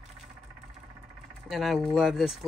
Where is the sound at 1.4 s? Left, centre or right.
Centre.